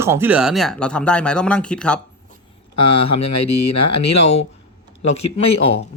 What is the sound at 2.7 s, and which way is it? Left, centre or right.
Speech, left.